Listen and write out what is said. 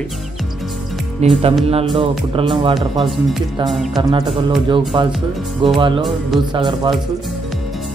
నేను తమిళనాడులో కుట్రలం water falls నుంచి కర్ణాటకలో జోగ్ ఫాల్స్, గోవాలో దూద్సాగర్ ఫాల్స్.